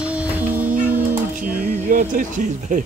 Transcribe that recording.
Ooh, cheese. You want to taste cheese, babe?